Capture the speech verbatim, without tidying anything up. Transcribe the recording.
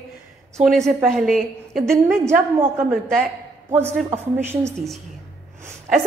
सोने से पहले या दिन में जब मौका मिलता है, पॉजिटिव अफर्मेशंस दीजिए। ऐसा।